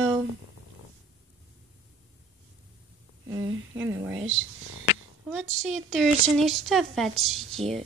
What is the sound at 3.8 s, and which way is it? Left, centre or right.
Speech, centre.